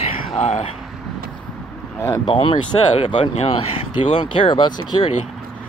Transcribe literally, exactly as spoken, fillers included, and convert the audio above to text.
Uh, uh, Ballmer said about, you know, people don't care about security.